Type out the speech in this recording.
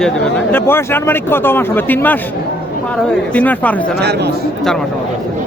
এটা বয়স আনুমানিক কত মাস হবে? 3 মাস? 3 মাস পার হয়েছে না? 4 মাসের মতো।